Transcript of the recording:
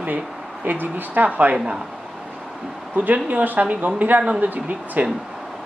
এই জিনিসটা হয় না। পূজনীয় স্বামী গম্ভীরানন্দজি লিখছেন,